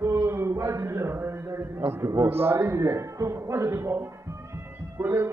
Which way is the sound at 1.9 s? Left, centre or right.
Right.